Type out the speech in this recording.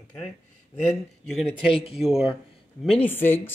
Okay. Then you're going to take your minifigs.